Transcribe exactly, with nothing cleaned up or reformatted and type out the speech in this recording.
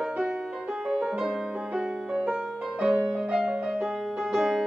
(no speech)